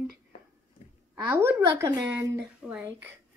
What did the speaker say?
I would recommend like